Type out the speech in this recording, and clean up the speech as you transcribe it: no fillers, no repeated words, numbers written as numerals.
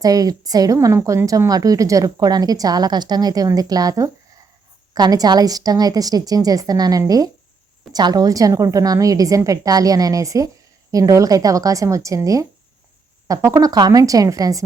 Side మనం కొంచెం అటు ఇటు జరుపుకోవడానికి చాలా కష్టంగా అయితే ఉంది క్లాత్. కానీ చాలా ఇష్టంగా అయితే స్టిచ్చింగ్ చేస్తున్నానండి. చాలా రోజులు అనుకుంటున్నాను ఈ డిజైన్ పెట్టాలి అని అనేసి, ఇన్ని రోజులకైతే అవకాశం వచ్చింది. తప్పకుండా కామెంట్ చేయండి ఫ్రెండ్స్.